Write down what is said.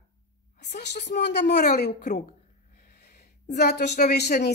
A zašto smo onda morali u krug? Zato što više